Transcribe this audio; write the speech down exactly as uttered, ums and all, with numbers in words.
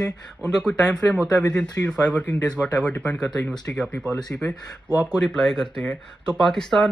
उनका कोई time frame होता है within three five working days whatever depend करता है यूनिवर्सिटी की अपनी पॉलिसी पे वो आपको रिप्लाई करते हैं तो पाकिस्तान।